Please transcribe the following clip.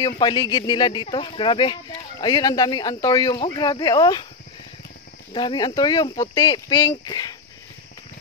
Yung paligid nila dito. Grabe. Ayun, ang daming anthurium. Oh, grabe, oh. Daming anthurium. Puti, pink.